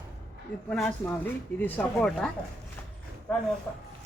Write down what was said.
ఇది పునాస్ మామిడి, ఇది సపోటా.